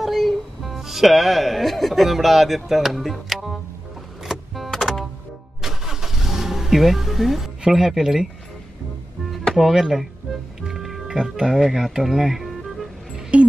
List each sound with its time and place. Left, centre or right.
0.0 s speech: centre
4.2 s vehicle: centre
4.6 s music: centre
5.6 s vehicle: centre
7.7 s speech: centre
9.5 s speech: centre
10.6 s music: centre
11.1 s speech: centre
13.3 s speech: right